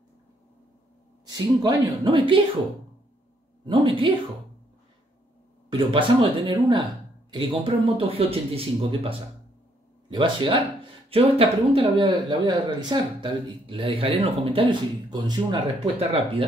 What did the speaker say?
5 años, no me quejo. No me quejo. Pero pasamos de tener una, el que compró el Moto G85, ¿qué pasa? ¿Le va a llegar? Yo esta pregunta la voy a realizar, la dejaré en los comentarios y consigo una respuesta rápida.